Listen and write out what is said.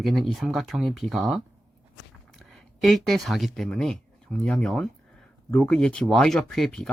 여기는 이 삼각형의 비가 1대 4기 때문에 정리하면 로그 2의 dy좌표의 비가